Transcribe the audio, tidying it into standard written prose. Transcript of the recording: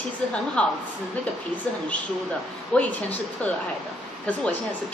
其实很好吃，那个皮是很酥的。我以前是特爱的，可是我现在是。